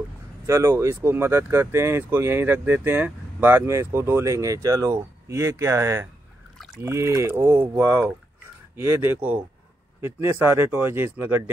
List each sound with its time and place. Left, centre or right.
0.5 s speech: right
10.0 s speech: right